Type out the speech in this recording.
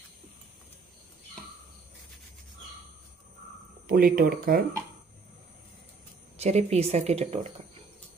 പുളിയിട്ട് കൊടുക്കാം. ചെറിയ പീസാക്കിയിട്ടിട്ട് കൊടുക്കാം.